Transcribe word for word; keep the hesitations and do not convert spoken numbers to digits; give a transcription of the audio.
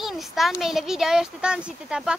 Instaan meille video, jos te tanssitte tämän.